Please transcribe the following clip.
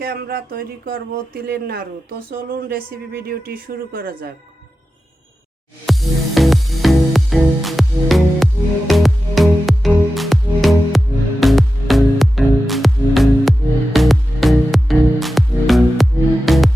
আমরা তৈরি করব তিলের নাড়ু। তো চলুন রেসিপি ভিডিওটি শুরু করা যাক।